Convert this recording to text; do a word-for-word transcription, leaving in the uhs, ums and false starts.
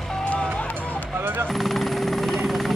Ah bah merci.